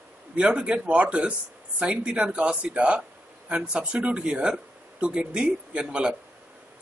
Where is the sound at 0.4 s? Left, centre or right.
Centre.